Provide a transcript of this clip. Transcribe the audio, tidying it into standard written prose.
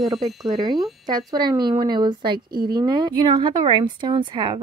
A little bit glittery. That's what I mean when it was like eating it. You know how the rhinestones have